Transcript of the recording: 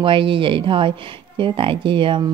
Quay như vậy thôi chứ tại vì.